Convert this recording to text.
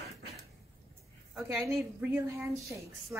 Okay, I need real handshakes.